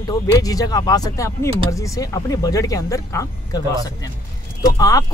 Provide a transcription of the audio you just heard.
हो, बेझिझक आप आ सकते हैं, अपनी मर्जी से अपने बजट के अंदर काम करवा सकते हैं। तो आपको।